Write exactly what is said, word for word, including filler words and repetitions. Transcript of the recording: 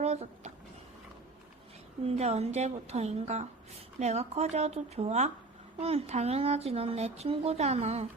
떨어졌다. 근데 언제부터인가? 내가 커져도 좋아? 응, 당연하지. 넌 내 친구잖아.